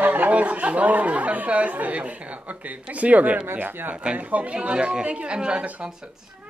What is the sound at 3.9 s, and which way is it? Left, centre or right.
Speech, right.